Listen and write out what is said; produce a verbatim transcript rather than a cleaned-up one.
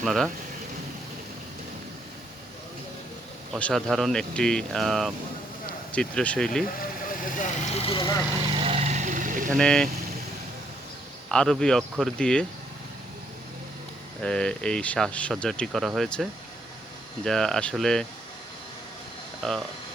আপনারা। অসাধারণ একটি চিত্রশৈলী। এখানে আরবি অক্ষর দিয়ে এই সাজসজ্জাটি করা হয়েছে, যা আসলে।